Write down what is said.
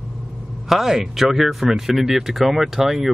Hi, Joe here from Infiniti of Tacoma, telling you